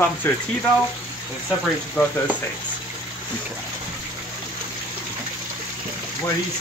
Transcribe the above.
Up to a T-valve, and it separates both those states. Okay. What you